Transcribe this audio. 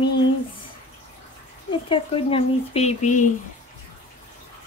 Is that good nummies, baby?